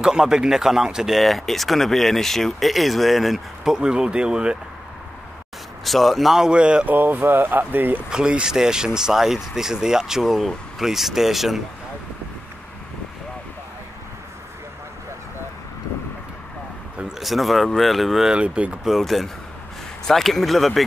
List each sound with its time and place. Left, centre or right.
0.0 s speech: centre
5.9 s speech: centre
6.9 s speech: right
8.1 s speech: centre
17.2 s speech: centre
18.9 s speech: centre